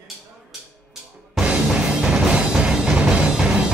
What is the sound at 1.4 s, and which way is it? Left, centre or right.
Music, right.